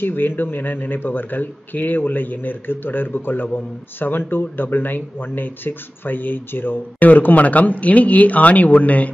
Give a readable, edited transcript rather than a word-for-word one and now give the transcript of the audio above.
வேண்டும் என நினைப்பவர்கள் கீழே உள்ள எண்ணிற்கு தொடர்பு கொள்ளவும். 7299186580. அனைவருக்கும் வணக்கம். இன்னைக்கு ஆனி 1.